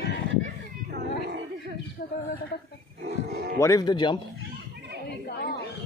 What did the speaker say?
What if they jump?